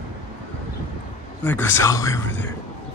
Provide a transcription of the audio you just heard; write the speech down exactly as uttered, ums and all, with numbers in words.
That goes all the way over there.